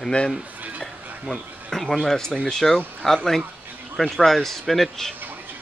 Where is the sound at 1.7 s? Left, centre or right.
Centre.